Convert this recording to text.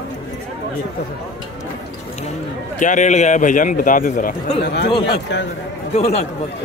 क्या रेट गया है भाईजान, बता दें ज़रा। 2 लाख।